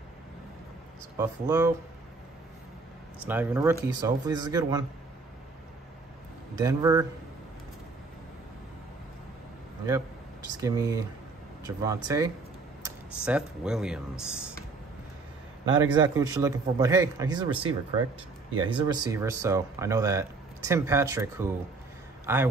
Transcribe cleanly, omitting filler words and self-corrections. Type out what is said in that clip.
It's Buffalo. It's not even a rookie, so hopefully this is a good one. Denver. Yep, just give me Javonte. Seth Williams. Not exactly what you're looking for, but hey, he's a receiver, correct? Yeah, he's a receiver, so I know that Tim Patrick, who I